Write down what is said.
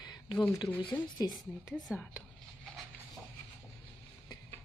Двом друзям здійснити задум.